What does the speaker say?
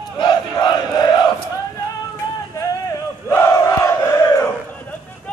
Lefty, righty, lay-off.